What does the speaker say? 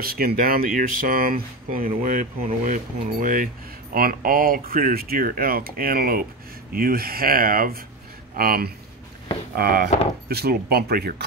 Skin down the ear some, pulling it away, pulling away, pulling away. On all critters, deer, elk, antelope, you have this little bump right here.